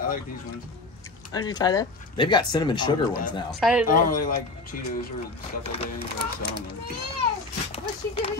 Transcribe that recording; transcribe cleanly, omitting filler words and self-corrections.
I like these ones. Did you try this? They've got cinnamon sugar ones now. Try it. I don't really like Cheetos or stuff like that anyway, so I don't really. What's she giving?